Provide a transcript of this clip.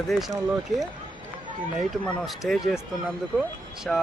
ప్రదేశంలోకి ఈ నైట్ మనం స్టే చేస్తున్నందుకు.